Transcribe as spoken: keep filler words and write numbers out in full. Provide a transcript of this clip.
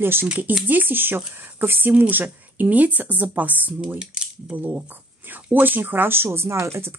Лешеньки. И здесь еще ко всему же имеется запасной блок. Очень хорошо знаю этот